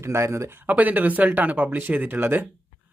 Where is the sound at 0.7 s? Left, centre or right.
Right.